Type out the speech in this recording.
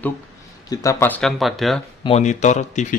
Untuk kita paskan pada monitor TV.